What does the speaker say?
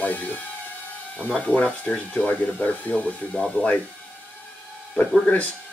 Light here. I'm not going upstairs until I get a better feel with the Boblight. But we're going to